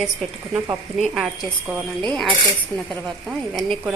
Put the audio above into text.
చేసి పెట్టుకున్న పప్పుని యాడ్ చేసుకోవాలండి. యాడ్ చేసుకున్న తర్వాత ఇవన్నీ కూడా.